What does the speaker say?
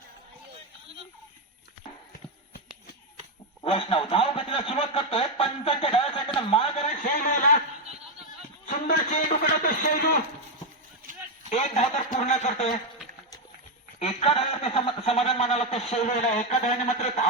वैष्णव धाव गतीला सुरुवात करतोय. पंचांच्या डाव्या साईडला मार्ग शैलूला. सुंदर चेंडू कडे शैलू एक धाव तर पूर्ण करतोय. एका धावेवरती समाधान मानावं लागतं शैलूला. एका धावेने मात्र धाव.